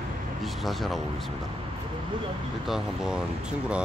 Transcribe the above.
24시간 하고 오겠습니다. 일단 한번 친구랑.